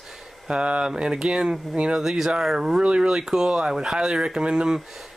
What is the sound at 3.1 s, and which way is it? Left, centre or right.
Speech, right.